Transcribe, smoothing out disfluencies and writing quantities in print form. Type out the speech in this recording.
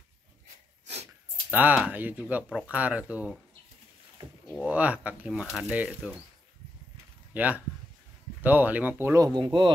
Nah, ini juga prokar tuh. Wah, kaki mahade tuh. Ya. Tuh 50 bungkus.